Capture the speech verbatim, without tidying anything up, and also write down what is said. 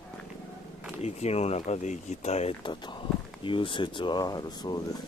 息の中で息絶えたという説はあるそうです。